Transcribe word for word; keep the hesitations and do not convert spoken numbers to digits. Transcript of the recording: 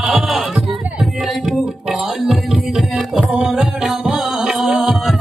சித்திரை பூ மாலையிலே தோரணமாய்.